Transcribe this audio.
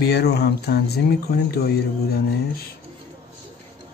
رو هم تنظیم می‌کنیم دایره بودنش.